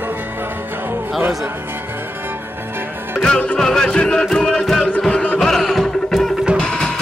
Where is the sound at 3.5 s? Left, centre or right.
Centre.